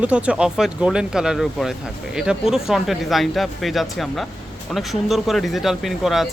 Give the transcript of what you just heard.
মূলত হচ্ছে off white golden কালারের উপরে থাকবে। এটা পুরো ফ্রন্টের ডিজাইনটা পেয়ে যাচ্ছি আমরা, অনেক সুন্দর করে ডিজিটাল প্রিন্ট করা আছে।